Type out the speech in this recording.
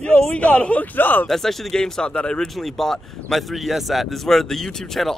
Yo, we got hooked up. That's actually the GameStop that I originally bought my 3DS at. This is where the YouTube channel